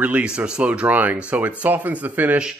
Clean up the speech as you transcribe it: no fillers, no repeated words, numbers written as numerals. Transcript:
Release or slow drying. So it softens the finish.